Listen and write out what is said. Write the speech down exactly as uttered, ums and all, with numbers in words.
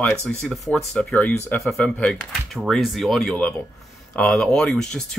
So you see the fourth step here, I use F F M Peg to raise the audio level. Uh, the audio was just too